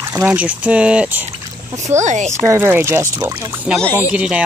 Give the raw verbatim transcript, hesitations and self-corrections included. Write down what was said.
Around your foot. A foot? It's very, very adjustable. Now we're gonna get it out.